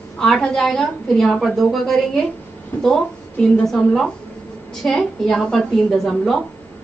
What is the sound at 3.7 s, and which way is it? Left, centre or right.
A woman's voice, centre.